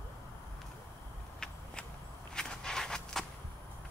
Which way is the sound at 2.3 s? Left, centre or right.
Centre.